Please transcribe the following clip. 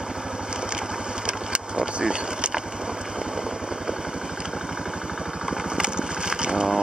Whoopsies. Oh.